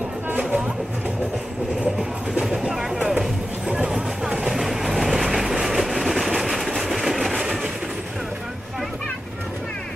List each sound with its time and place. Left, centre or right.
0.3 s a sound: right
2.4 s vehicle: centre
3.1 s music: centre